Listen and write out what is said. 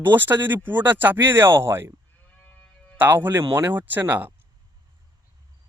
দোষটা যদি পুরোটা চাপিয়ে দেওয়া হয়, তাহলে মনে হচ্ছে না।